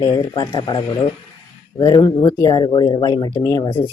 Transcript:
எதிர்பார்த்த படக்குழு வெறும் 106 கோடி ரூபாய் மட்டுமே வசூல்.